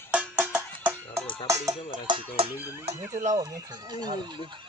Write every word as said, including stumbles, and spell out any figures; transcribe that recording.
આપણે સાપડી છે રાખી તમે મીઠું લાવો, મીઠું.